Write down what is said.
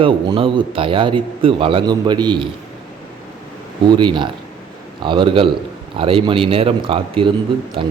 உணவு தயாரித்து வழங்கும்படி கூறினார். அவர்கள் அரை மணி நேரம் காத்திருந்து.